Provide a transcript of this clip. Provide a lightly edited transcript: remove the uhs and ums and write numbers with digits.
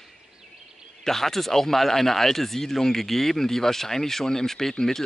Da hat es auch mal eine alte Siedlung gegeben, die wahrscheinlich schon im späten Mittelalter